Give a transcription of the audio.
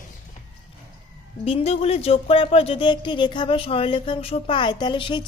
বিন্দুগুলি যোগ করার পর যদি একটি রেখা বা সরলরেখাংশ পায়, তাহলে সেই